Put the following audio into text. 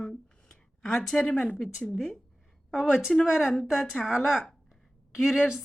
ఆశ్చర్యం అనిపించింది. వచ్చిన వారంతా చాలా క్యూరియస్.